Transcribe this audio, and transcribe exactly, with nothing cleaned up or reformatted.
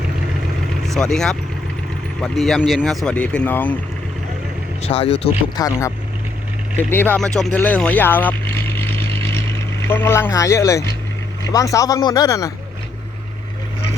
สวัสดีครับ สวัสดียามเย็นครับ สวัสดีพี่น้อง ชาว YouTube ทุกท่านครับ คลิปนี้พามาชมเทรลเลอร์หัวยาวครับ คนกำลังหาเยอะเลย ระวังเสาฝั่งนู้นเด้อนั่นนะ